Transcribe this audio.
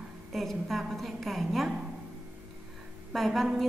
để chúng ta có thể kể nhé. Bài văn như.